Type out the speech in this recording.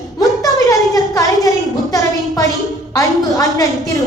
முத்தமிழறிஞர் கலைஞரின் உத்தரவின்படி அன்பு அண்ணன் திரு.